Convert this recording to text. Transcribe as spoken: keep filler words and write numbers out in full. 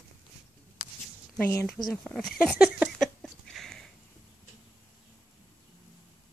My hand was in front of it.